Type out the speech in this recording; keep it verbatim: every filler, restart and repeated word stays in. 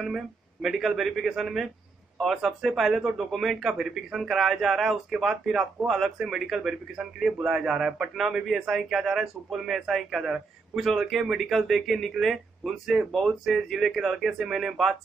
में, medical verification में। और सबसे पहले तो डॉक्यूमेंट का वेरिफिकेशन कराया जा रहा है, उसके बाद फिर आपको अलग से मेडिकल वेरिफिकेशन के लिए बुलाया जा रहा है। पटना में भी ऐसा ही किया जा रहा है, सुपौल में ऐसा ही किया जा रहा है। कुछ लड़के मेडिकल दे के निकले, उनसे बहुत से जिले के लड़के से मैंने बात।